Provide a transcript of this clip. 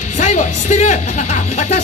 最後知ってる。